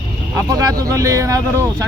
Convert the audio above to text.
ಅಪಘಾತದಲ್ಲಿ ಏನಾದರೂ.